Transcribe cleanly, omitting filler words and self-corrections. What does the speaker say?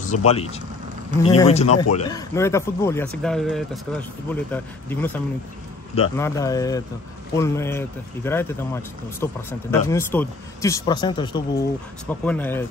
Заболеть и не выйти на поле. Но это футбол. Я всегда это сказал, что футбол — это 90 минут. Да. Надо это, полное это, играть это матч 100%. Да. Даже не 100, 1000%, чтобы спокойно.